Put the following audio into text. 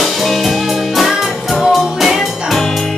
My soul is gone.